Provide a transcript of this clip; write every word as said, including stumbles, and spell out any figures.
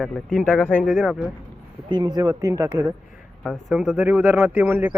टाकलं. तीन टाका सांगितले होते ना आपल्याला, तर तीन हिशोबात तीन टाकले. तर आता समजा जरी उदाहरणार्थ ते म्हणले.